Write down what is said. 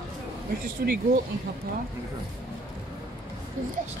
Möchtest du die Gurken, Papa? Das ist echt.